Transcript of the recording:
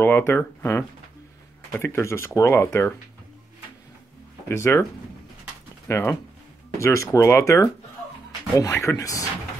Out there? Huh? I think there's a squirrel out there. Is there? Yeah. Is there a squirrel out there? Oh my goodness.